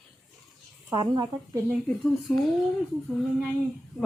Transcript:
ฝันว่าจะเป็นยังเป็นสูงสูงสูงสูงยังไง